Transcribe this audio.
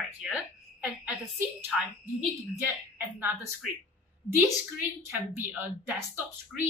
Right here. And at the same time, you need to get another screen. This screen can be a desktop screen.